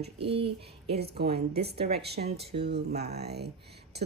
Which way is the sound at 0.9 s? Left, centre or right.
Right.